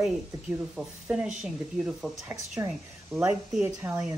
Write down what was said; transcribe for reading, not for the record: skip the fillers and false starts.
The beautiful finishing, the beautiful texturing, like the Italian.